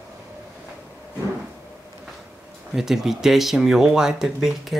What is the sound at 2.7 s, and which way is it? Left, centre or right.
Speech, centre.